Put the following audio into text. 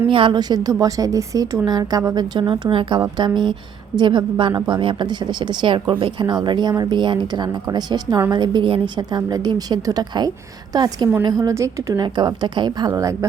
আমি আলু সেদ্ধ বসাই দিছি টুনার কাবাবের জন্য। টুনার কাবাবটা আমি যেভাবে বানাবো আমি আপনাদের সাথে সেটা শেয়ার করবো। এখানে অলরেডি আমার বিরিয়ানিটা রান্না করা শেষ। নর্মালি বিরিয়ানির সাথে আমরা ডিম সেদ্ধটা খাই, তো আজকে মনে হলো যে একটু টুনার কাবাবটা খাই, ভালো লাগবে।